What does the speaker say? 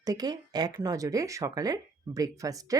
থেকে এক নজরে সকালের ব্রেকফাস্টের।